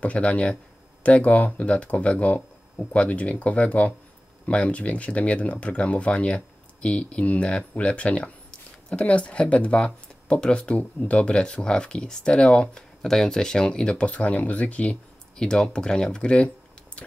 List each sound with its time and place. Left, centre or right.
0.0 s speech: left
13.0 s speech: centre; by 15.0 s left
15.3 s speech: centre